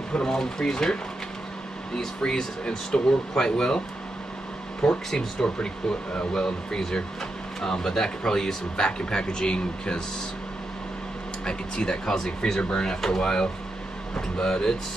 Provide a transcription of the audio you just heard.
Put them all in the freezer. These freeze and store quite well. Pork seems to store pretty well in the freezer, but that could probably use some vacuum packaging because I could see that causing freezer burn after a while. But it's